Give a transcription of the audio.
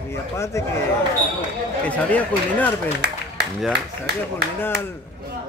Y aparte que sabía culminar, pues. Ya. Sabía culminar.